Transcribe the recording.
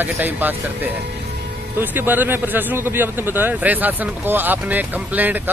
के time pass करते हैं। तो इसके बारे में प्रशासन को कभी आपने बताया? प्रशासन को आपने कंप्लेंट।